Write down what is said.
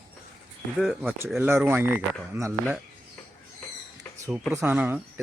ഇത് വച്ച് എല്ലാവരും വാങ്ങി വയ്ക്കാം കേട്ടോ. നല്ല സൂപ്പർ സാധനമാണ്.